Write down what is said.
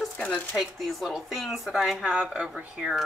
Just gonna take these little things that I have over here.